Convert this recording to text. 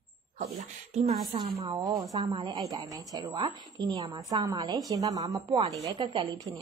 ဟုတ်ပြီလား။ဒီမှာဇာမှာရောဇာမှာလည်းအဲ့တိုင်းပဲချဲတို့ကဒီနေရာမှာဇာမှာလည်းရင်ဘတ်မှာမပွနေပဲကက်ကက်လေးဖြစ်နေ။